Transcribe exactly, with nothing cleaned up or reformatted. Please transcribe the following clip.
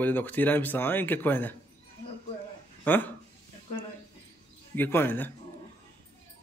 ఒక తీరా అనిపిస్తుందా? ఇంకెక్కువైందా? ఇంకెక్కువ అయిందా?